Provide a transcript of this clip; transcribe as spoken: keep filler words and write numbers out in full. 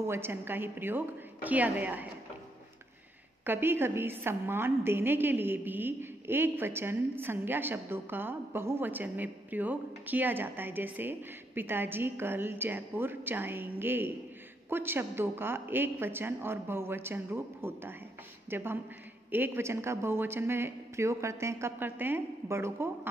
बहुवचन का ही प्रयोग किया गया है। कभी कभी सम्मान देने के लिए भी एक वचन संज्ञा शब्दों का बहुवचन में प्रयोग किया जाता है, जैसे पिताजी कल जयपुर जाएंगे। कुछ शब्दों का एक वचन और बहुवचन रूप होता है। जब हम एक वचन का बहुवचन में प्रयोग करते हैं, कब करते हैं? बड़ों को।